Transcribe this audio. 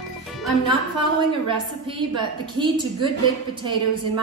I'm not following a recipe, but the key to good baked potatoes, in my